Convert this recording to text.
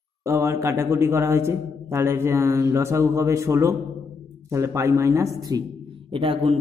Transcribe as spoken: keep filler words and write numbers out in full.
আবার কাটাকুটি করা হয়েছে। তাহলে লসাগু হবে ষোলো, তাহলে পাই মাইনাস থ্রি। এটা গুণ।